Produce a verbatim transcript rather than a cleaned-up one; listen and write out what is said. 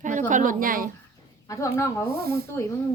ใครแล้วเขาหลุดใหญ่ มาทวงน้องว่าโอ้มึงตุ้ยมึง